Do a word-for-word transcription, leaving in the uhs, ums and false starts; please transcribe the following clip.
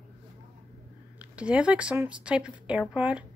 Do they have like some type of AirPod?